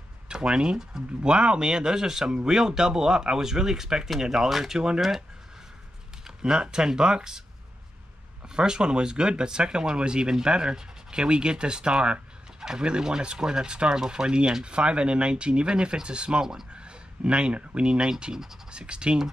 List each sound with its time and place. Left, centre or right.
0.3 s speech: right
6.2 s speech: centre
8.5 s speech: right
18.2 s speech: centre
18.7 s speech: right